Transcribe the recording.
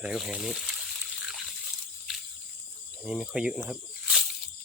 แต่ก็แหนี้ อันนี้ไม่ค่อยเยอะนะครับ